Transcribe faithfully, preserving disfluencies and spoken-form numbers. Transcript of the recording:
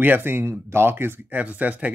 We have seen Daukaus have success taking